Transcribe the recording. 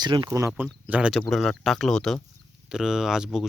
मिश्रण करून आपण झाडाच्या बुडाला टाकलं होतं. तर आज बघू.